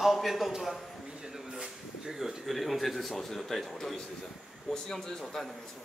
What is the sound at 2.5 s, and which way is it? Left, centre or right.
A man's voice, centre.